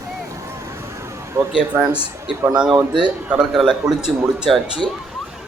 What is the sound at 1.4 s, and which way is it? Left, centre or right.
Speech, right.